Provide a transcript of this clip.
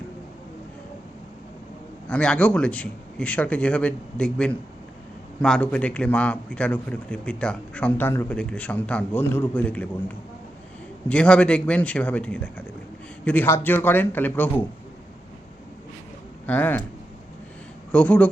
আমি আগেও বলেছি, ঈশ্বরকে যেভাবে দেখবেন, মা রূপে দেখলে মা, পিতা রূপে দেখলে পিতা, সন্তান রূপে দেখলে সন্তান, বন্ধু রূপে দেখলে বন্ধু, যেভাবে দেখবেন সেভাবে তিনি দেখা দেবেন। যদি হাত জোর করেন তাহলে প্রভু, হ্যাঁ, প্রভু।